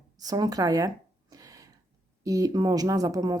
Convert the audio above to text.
Są kraje i można za pomocą